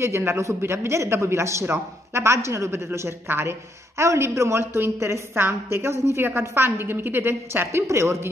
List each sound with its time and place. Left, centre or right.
0.0 s a man's voice: right
7.8 s a man's voice: right